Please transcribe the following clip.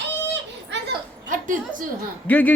माझं अटूच हा. गिळ गिळ.